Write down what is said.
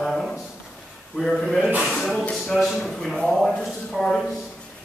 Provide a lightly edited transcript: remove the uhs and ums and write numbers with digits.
Islands. We are committed to civil discussion between all interested parties.